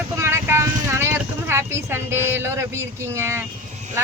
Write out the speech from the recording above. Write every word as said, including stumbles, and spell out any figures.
வணக்கம் அனைவருக்கும் happy Sunday. எல்லோரும் எப்படி இருக்கீங்க?